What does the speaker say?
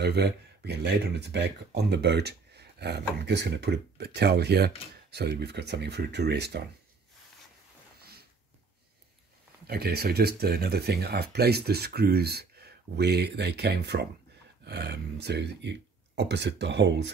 Over. We can lay it on its back on the boat. I'm just going to put a towel here so that we've got something for it to rest on. Okay, so just another thing, I've placed the screws where they came from, so opposite the holes.